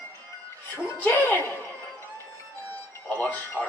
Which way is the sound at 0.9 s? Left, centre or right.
Left.